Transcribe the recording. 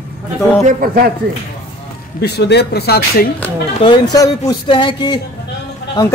तो प्रसाद सिंह, विश्वदेव प्रसाद सिंह। तो इनसे भी पूछते हैं कि।